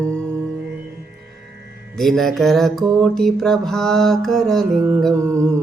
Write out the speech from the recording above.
దినకరకోటి ప్రభాకరలింగం.